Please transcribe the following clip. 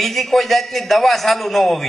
બીજી કોઈ જાતની દવા ચાલુ ન હોવી.